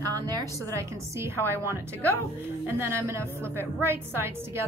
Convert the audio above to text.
On there so that I can see how I want it to go, and then I'm going to flip it right sides together.